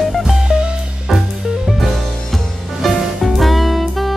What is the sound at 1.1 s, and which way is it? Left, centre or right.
Music, centre.